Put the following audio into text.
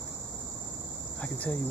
I can tell you.